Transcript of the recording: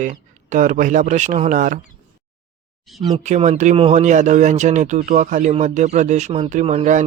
तर पहिला प्रश्न होणार, मुख्यमंत्री मोहन यादव यांच्या नेतृत्वाखाली मध्य प्रदेश मंत्रिमंडळाने.